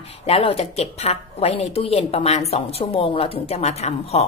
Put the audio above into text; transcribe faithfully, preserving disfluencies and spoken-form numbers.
แล้วเราจะเก็บพักไว้ในตู้เย็นประมาณสองชั่วโมงเราถึงจะมาทำห่อ